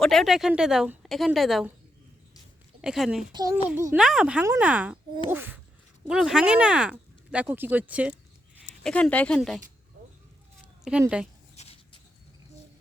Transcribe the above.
ওটা ওটা এখানটায় দাও, এখানটায় দাও, এখানে। না, ভাঙো না। উফ, ওগুলো ভাঙে না। দেখো কি করছে। এখানটায়, এখানটায়, এখানটায়।